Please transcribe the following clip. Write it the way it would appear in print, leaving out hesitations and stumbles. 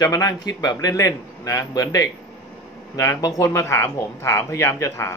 จะมานั่งคิดแบบเล่นๆนะเหมือนเด็ก นะบางคนมาถามผมถามพยายามจะถาม